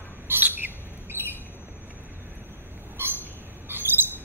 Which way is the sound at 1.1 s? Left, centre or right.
Right.